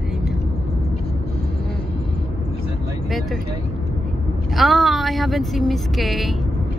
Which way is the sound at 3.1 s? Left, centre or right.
Centre.